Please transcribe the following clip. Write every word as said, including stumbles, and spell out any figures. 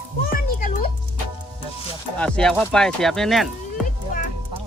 โอ้อันนี้ก็รุด อ่ะเสียบเข้าไปเสียบแน่น กว่า